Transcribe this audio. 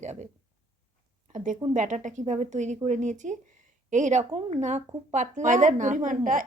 যাবে। আর দেখুন ব্যাটারটা কীভাবে তৈরি করে নিয়েছি, এই রকম না খুব পাতলা, ময়দার পরিমাণটা।